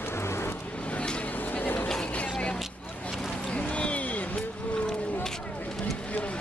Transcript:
Ні, ми.